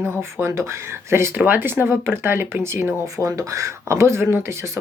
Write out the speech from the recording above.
Фонду, зареєструватись на веб-порталі Пенсійного фонду або звернутися.